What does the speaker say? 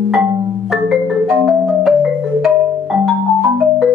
(no speech)